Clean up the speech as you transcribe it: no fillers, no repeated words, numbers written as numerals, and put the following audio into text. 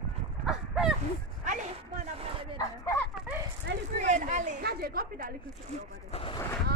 Ali, come on up, Ali. Ali, go up in that little over there.